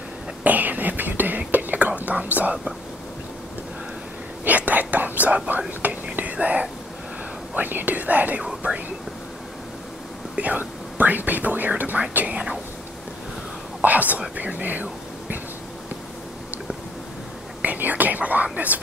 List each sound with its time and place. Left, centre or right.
0.4 s whispering: right
4.5 s speech: right
6.1 s whispering: right
7.5 s speech: right
10.3 s speech: right
13.8 s speech: right
17.6 s whispering: right